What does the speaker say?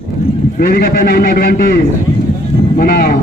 వేదిక పైన ఉన్నటువంటి మన.